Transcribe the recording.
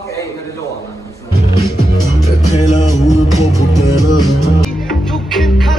Af med det lort, mand. Jeg taler ude på bordellet. Du kan.